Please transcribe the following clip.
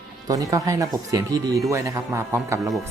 ตัวนี้ก็ให้ระบบเสียงที่ดีด้วยนะครับ มาพร้อมกับระบบ